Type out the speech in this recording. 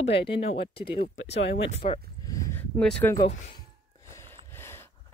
But I didn't know what to do, but so I went for it. I'm just gonna go.